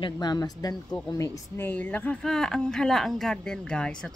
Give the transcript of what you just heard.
Nagmamasdan ko kung may snail. Ang halaang garden, guys. Sa